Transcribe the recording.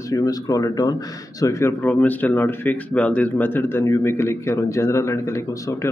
You may scroll it down. So if your problem is still not fixed by all these methods, then you may click here on general and click on software.